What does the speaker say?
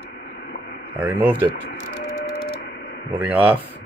I removed it. Moving off.